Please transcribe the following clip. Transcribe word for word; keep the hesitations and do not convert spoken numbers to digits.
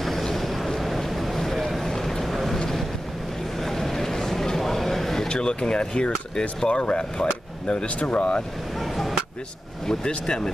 What you're looking at here is, is bar wrap pipe. Notice the rod. This, with this demonstration,